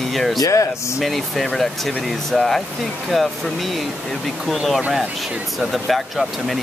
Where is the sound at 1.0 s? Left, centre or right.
Centre.